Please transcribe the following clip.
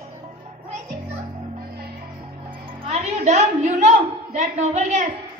Why is it so? Are you dumb? You know that noble gas.